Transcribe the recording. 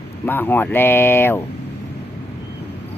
มาฮอดแล้ว